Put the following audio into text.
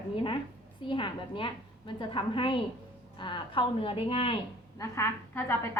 นี้นะซี่ห่างแบบนี้มันจะทำให้ เข้าเนื้อได้ง่ายนะคะ ถ้าจะไปตัด